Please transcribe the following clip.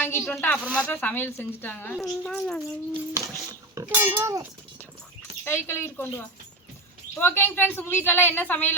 வாங்கிட்டு வந்துட்டு அப்புறமா தான் சமையல் செஞ்சுட்டாங்க. கை கழுவிட்டு கொண்டு வா. ஓகேங்க ஃப்ரெண்ட்ஸ், உங்கள் வீட்டிலலாம் என்ன சமையல்?